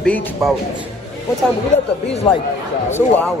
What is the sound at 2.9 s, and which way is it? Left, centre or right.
Speech, centre.